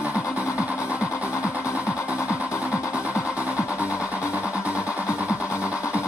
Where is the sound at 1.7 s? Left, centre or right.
Left.